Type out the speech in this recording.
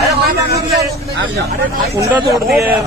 कुंडा तोड़ दिया यार।